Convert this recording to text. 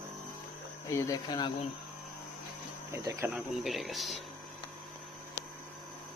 এই যে দেখেন আগুন, এই দেখেন আগুন বেড়ে গেছে।